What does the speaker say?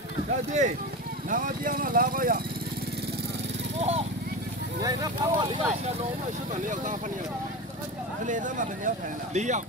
ဒါဒီ နာမပြောင်းတော့ လာပါရ။ ငါနာဖားလေးယောက် ဆရာတော်မရှိပါ လေးယောက် သားဖနှစ်ယောက်။ ခလေသားမှာ ဘယ်နှစ်ယောက်ထိုင်လဲ။ လေးယောက်။